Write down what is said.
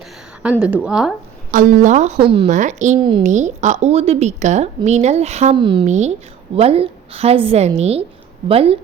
அந்த துஆ: அல்லாஹும்ம இன்னி அஊது பிக மினல் ஹம்மி வல் ஹஸனி வல்.